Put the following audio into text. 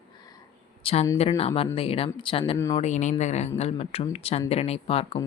சந்திரன் அமர்ந்த இடம், சந்திரனோடு இணைந்த கிரகங்கள் மற்றும் சந்திரனை பார்க்கும்.